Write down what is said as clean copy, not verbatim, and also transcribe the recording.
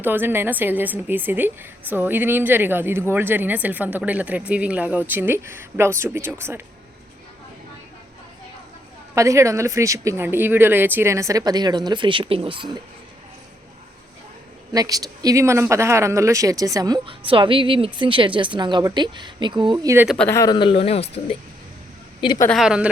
2000 అయినా సేల్ చేసిన పీస్ ఇది. సో ఇది నీమ్ జరీ కాదు, ఇది గోల్డ్ జరీనే. సెల్ఫ్ అంతా కూడా ఇలా థ్రెడ్ వీవింగ్ లాగా వచ్చింది. బ్లౌజ్ చూపించు ఒకసారి. 1700 ఫ్రీ షిప్పింగ్ అండి. ఈ వీడియోలో ఏ చీర అయినా సరే 1700 ఫ్రీ షిప్పింగ్ వస్తుంది. నెక్స్ట్ ఇవి మనం 1600లో షేర్ చేసాము. సో అవి ఇవి మిక్సింగ్ షేర్ చేస్తున్నాం కాబట్టి మీకు ఇదైతే 1600లోనే వస్తుంది. ఇది 1600.